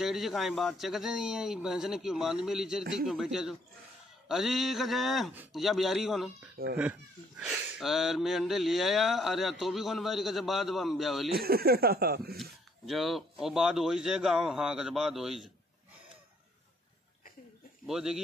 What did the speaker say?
सेठ जी काई बात छे? कहे ये भैंस ने क्यों बांध मेली छे, क्यों बैठे छो? अजी कहे या ब्यारी कोन। और मैं अंडे ले आया, अरे तो भी कोन ब्यारी, कहे बाद में ब्यावेली। जो वो बाद होई छे गाँव, हाँ, कहे बाद होई छे। वो देखी।